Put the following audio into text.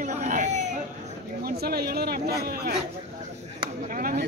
ಒಂದ್ಸಲ ಹೇಳಿದ್ರೆ ಅರ್ಥ ಆಗಲ್ಲ.